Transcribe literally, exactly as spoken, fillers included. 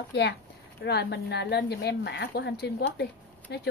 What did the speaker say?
Da. Rồi mình lên giùm em mã của Thanh Trinh Quốc đi. Nói chung.